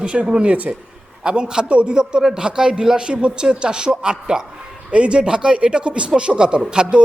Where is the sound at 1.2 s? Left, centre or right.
Right.